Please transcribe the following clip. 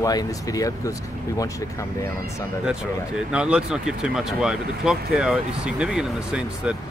Away in this video because we want you to come down on Sunday. That's right, yeah. No, let's not give too much away, but the Clocktower is significant in the sense that